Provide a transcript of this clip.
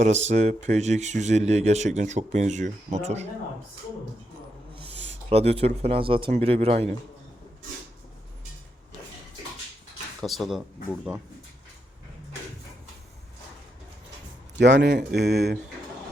Arası PCX 150'ye gerçekten çok benziyor motor. Radyatörü falan zaten birebir aynı. Kasa da burada. Yani.